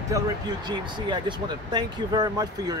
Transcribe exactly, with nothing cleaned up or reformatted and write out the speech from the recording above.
Delray Buick G M C, I just want to thank you very much for your